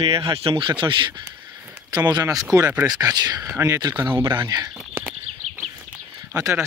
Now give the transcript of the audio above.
Jechać to muszę coś, co można na skórę pryskać, a nie tylko na ubranie. A teraz